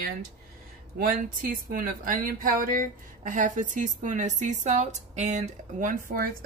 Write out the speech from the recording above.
And 1 teaspoon of onion powder, a half a teaspoon of sea salt, and 1/4